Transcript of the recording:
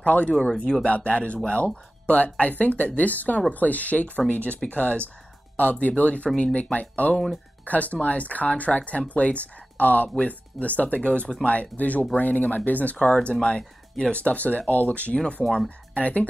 Probably do a review about that as well. But I think that this is going to replace Shake for me just because of the ability for me to make my own customized contract templates with the stuff that goes with my visual branding and my business cards and my stuff so that all looks uniform. And I think